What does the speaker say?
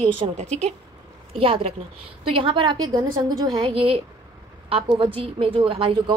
होता है, ठीक है, याद रखना। तो यहाँ पर आपके गणसंघ जो है ये आपको वज्जी में जो हमारी जो गौ